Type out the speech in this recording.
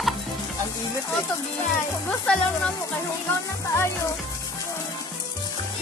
Ang init eh. Gusto lang na mo kay hugaw na tayo.